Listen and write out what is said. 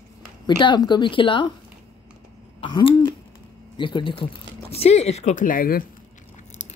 बेटा हमको भी खिलाओ। हाँ देखो देखो, सी इसको खिलाएंगे।